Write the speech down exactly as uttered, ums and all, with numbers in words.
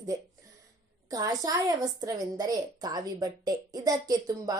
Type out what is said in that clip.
ಇದೆ. ಕಾಷಾಯ ವಸ್ತ್ರವೆಂದರೆ ಕಾವಿ ಬಟ್ಟೆ. ಇದಕ್ಕೆ ತುಂಬಾ.